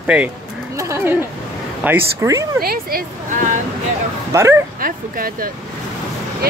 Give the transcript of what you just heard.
Pay. Ice cream? This is Butter? I forgot the.